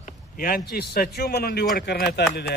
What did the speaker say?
यांची सचिव म्हणून निवड करण्यात आलेली आहे.